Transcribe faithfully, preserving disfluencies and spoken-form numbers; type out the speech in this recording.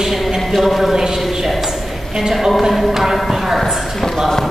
And build relationships, and to open our hearts to the love.